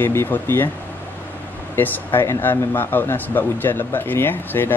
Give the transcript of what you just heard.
B40 eh. SINR memang out lah sebab hujan lebat ini eh. Saya dah.